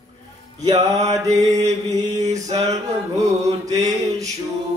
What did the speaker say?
Ya Devi Sarvabhuteshu.